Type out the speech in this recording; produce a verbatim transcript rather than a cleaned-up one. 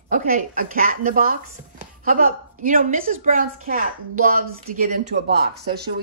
Okay, a cat in the box. How about, you know, Missus Brown's cat loves to get into a box. So shall we